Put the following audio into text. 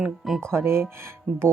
ঘরে।